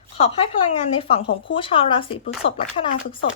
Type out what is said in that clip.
ขอไพ่พลังงานในฝั่งของคู่ชาวราศีพฤษภลัคนาพฤษภ